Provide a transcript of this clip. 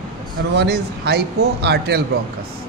and one is hypoarterial bronchus.